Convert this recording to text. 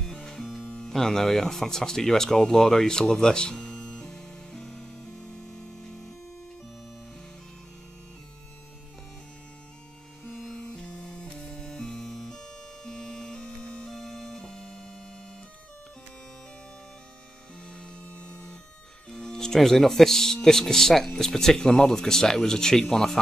And there we are, fantastic US Gold loader. I used to love this. Strangely enough, this cassette, this particular model of cassette, was a cheap one I